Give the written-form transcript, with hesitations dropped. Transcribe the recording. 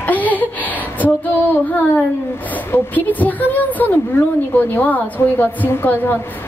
저도 한 비비치 하면서는 물론이거니와 저희가 지금까지 한